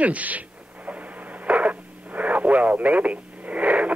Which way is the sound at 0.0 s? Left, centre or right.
Right.